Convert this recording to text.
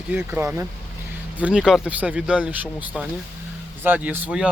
Такі екрани. Дверні карти, все в ідеальнішому стані. Ззаді є своя.